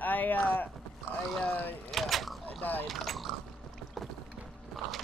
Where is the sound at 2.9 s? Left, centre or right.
Centre.